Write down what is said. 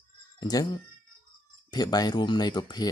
អញ្ចឹងភាគបែងរួមនៃប្រភាគ។